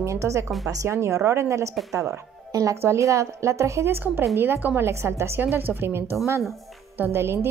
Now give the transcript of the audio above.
De compasión y horror en el espectador. En la actualidad, la tragedia es comprendida como la exaltación del sufrimiento humano, donde el individuo